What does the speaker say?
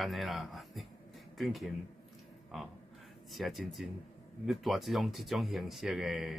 按呢啦，钢琴啊，是啊，真真你带这种形式的。